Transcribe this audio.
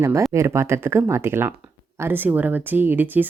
நம்ம வேறு பாத்திரத்துக்கு மாற்றிக்கலாம். அரிசி ஊற வச்சு இடித்து.